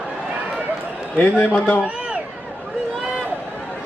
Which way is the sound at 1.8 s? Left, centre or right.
Right.